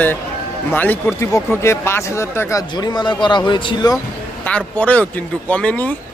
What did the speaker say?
মালিক কর্তৃপক্ষকে 5,000 টাকা জরিমানা করা হয়েছিল, তারপরেও কিন্তু কমেনি।